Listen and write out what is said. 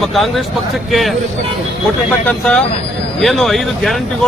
ಕಾಂಗ್ರೆಸ್ ಪಕ್ಷಕ್ಕೆ ಕೊಟ್ಟಿರ್ತಕ್ಕಂಥ ಏನು 5 ಗ್ಯಾರಂಟಿಗಳು.